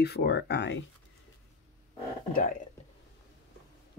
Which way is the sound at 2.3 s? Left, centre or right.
Left.